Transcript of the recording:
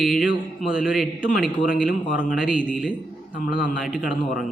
7 മുതൽ ഒരു 8 മണിക്കൂറെങ്കിലും ഉറങ്ങണ രീതിയിൽ നമ്മൾ നന്നായിട്ട് കിടന്ന് ഉറങ്ങുക.